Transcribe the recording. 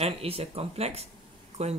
N is a complex.